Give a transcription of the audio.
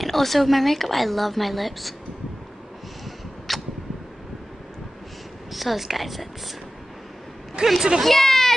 And also with my makeup, I love my lips. So guys, it's Welcome to the vlog. Yes!